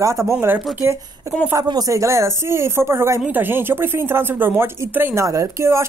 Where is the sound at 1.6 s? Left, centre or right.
Right.